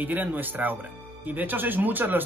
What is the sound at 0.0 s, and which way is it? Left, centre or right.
Speech, right.